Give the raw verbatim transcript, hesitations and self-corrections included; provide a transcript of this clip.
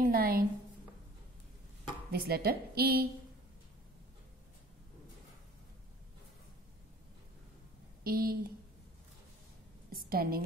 Line. This letter E. E standing.